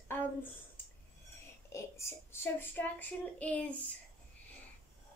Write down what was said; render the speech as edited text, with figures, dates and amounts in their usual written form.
Subtraction is.